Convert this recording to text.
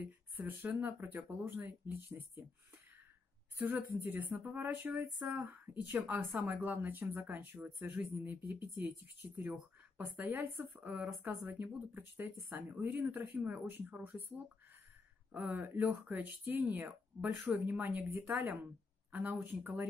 Совершенно противоположной личности. Сюжет интересно поворачивается, и чем, а самое главное, чем заканчиваются жизненные перипетии этих четырех постояльцев, рассказывать не буду, прочитайте сами. У Ирины Трофимовой очень хороший слог, легкое чтение, большое внимание к деталям, она очень колоритна.